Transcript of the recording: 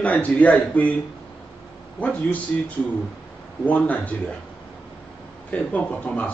Nàìjíríà yìí pé, what do you see to one Nigeria? Kẹ́ ẹ gbọ́ nǹkan tán máa.